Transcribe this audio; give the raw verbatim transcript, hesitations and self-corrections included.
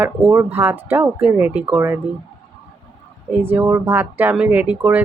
আর ওর ভাতটা okay ready করে দিই। এই যে ওর ভাতটা আমি রেডি করে।